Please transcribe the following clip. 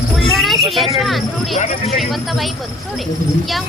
बुलढाणा जिल्ह्याच्या आंध्रुड येथील शेवंताबाई बनसोडे या.